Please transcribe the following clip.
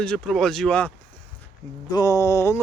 Będzie prowadziła do, no,